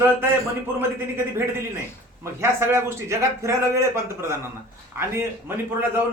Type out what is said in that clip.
कळतंय, मणिपूरमध्ये त्यांनी कधी भेट दिली नाही. मग ह्या सगळ्या गोष्टी, जगात फिरायला वेळ आहे पंतप्रधानांना आणि मणिपूरला जाऊन.